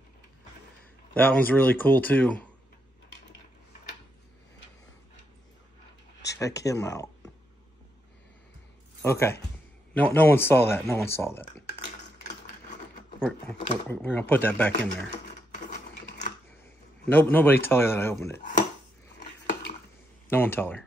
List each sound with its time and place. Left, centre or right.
1.1 s speech: centre
6.3 s speech: centre
9.0 s speech: centre
13.2 s speech: centre
16.1 s typewriter: left
17.0 s speech: centre
20.2 s speech: centre